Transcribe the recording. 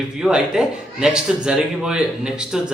Review. అయితే next.